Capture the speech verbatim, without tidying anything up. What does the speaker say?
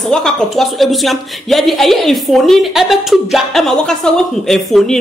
Sɛ wakɔ akɔtoa so, ebusua, yɛde ɛyɛ mfonin ɛbɛto dwa ɛma wakasa wahu mfonin.